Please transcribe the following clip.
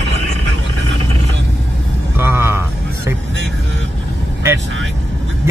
ก็11